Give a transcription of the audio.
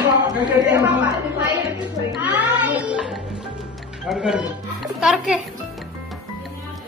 തുറക്ക്.